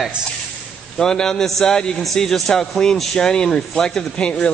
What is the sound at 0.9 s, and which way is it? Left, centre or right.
A man's voice, centre.